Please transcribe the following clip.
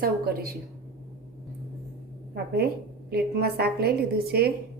સર્વ કરીશું. આપણે પ્લેટમાં શાક લઈ લીધું છે.